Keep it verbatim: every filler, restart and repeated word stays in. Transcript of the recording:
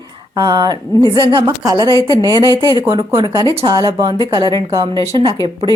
ఆ, నిజంగా మా కలర్ అయితే నేనైతే ఇది కొనుక్కోను, కానీ చాలా బాగుంది colour and combination. నాకు ఎప్పుడు.